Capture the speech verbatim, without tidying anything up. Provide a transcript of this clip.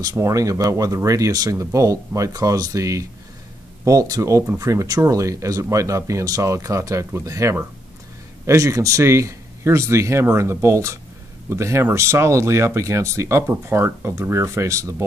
This morning about whether radiusing the bolt might cause the bolt to open prematurely, as it might not be in solid contact with the hammer. As you can see, here's the hammer and the bolt, with the hammer solidly up against the upper part of the rear face of the bolt.